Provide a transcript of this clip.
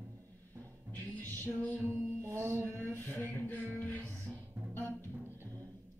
She shoves her fingers up.